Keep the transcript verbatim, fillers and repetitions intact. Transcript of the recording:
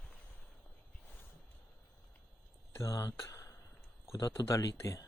Так. Куди то далі йти?